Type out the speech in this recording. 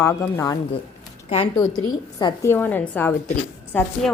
பாகம் 4, Canto 3, Satyavan and Savitri.